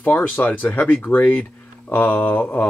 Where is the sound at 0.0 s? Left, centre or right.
Left.